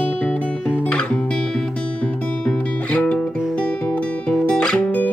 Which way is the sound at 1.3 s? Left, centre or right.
Centre.